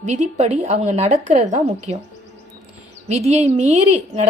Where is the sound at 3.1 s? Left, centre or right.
Right.